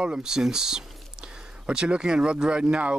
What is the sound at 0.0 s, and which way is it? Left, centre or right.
Speech, right.